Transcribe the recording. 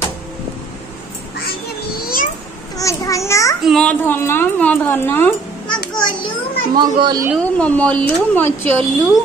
ମୋ ଧନ, ମୋ ଧନ, ମୋ ଗଲୁ, ମୋ ମଲୁ, ମୋ ଚଲୁ।